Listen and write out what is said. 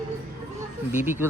BBQ.